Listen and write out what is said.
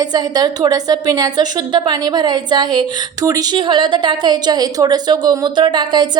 आहे तर थोडंसं पिण्याचं शुद्ध पाणी भरायचं आहे, थोडीशी हळद टाकायची आहे, थोडंसं गोमूत्र टाकायचं.